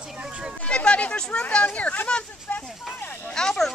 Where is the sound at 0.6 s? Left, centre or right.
Centre.